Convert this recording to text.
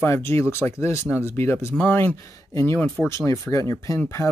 5G looks like this, not as beat up as mine, and you unfortunately have forgotten your PIN pad.